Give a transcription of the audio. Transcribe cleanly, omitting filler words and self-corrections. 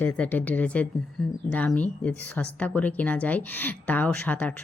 একটা ড্রেসের দামই যদি সস্তা করে কেনা যায় তাও 700-800।